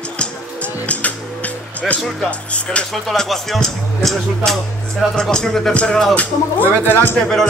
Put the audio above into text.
Resulta que resuelto la ecuación y el resultado era otra ecuación de tercer grado. Me ves delante, pero